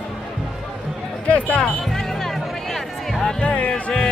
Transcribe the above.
¿Qué está? Apéguense.